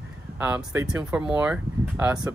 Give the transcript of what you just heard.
Stay tuned for more.